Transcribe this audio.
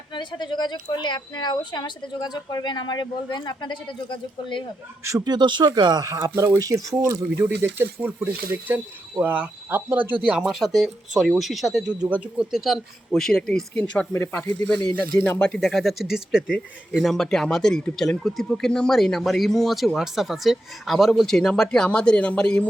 আপনাদের সাথে যোগাযোগ করলে আপনারা অবশ্যই আমার সাথে যোগাযোগ করবেন, আমারে বলবেন, আপনাদের সাথে যোগাযোগ করলেই হবে। সুপ্রিয় দর্শক, আপনারা ঐশীর ফুল ভিডিওটি দেখছেন, ফুল ফুটেজটা দেখছেন। আপনারা যদি আমার সাথে, সরি, ঐশীর সাথে যদি যোগাযোগ করতে চান, ঐশীর একটা স্ক্রিনশট মেরে পাঠিয়ে দেবেন। এই যে নাম্বারটি দেখা যাচ্ছে ডিসপ্লেতে, এই নাম্বারটি আমাদের ইউটিউব চ্যানেল কর্তৃপক্ষের নাম্বার। এই নাম্বারে ইমো আছে, হোয়াটসঅ্যাপ আছে। আবারও বলছি, এই নাম্বারটি আমাদের, এই নাম্বারে ইমো।